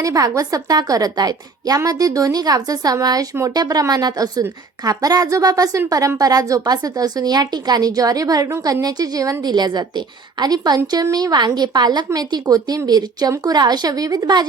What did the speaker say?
भागवत सप्ताह करत आहेत. यामध्ये दोन्ही गावचा समावेश मोठ्या प्रमाणात असून खापर आजोबापासून परंपरा जोपासत असून या ठिकाणी ज्वारी भरडून कन्याचे जेवण दिले जाते आणि पंचमी वांगे, पालक, मेथी, कोथिंबीर, चमकुरा अशा विविध भाज्या.